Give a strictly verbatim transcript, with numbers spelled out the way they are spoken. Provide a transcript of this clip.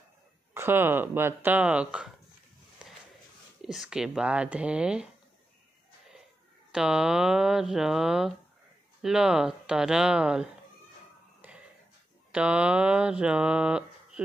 ख बतख। इसके बाद है त र ल तरल। त र।